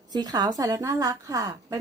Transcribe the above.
สีขาวใส่แล้วน่ารักค่ะไป